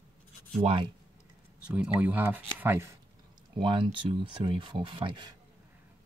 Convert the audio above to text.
Y. So in all you have 5. 1, 2, 3, 4, 5.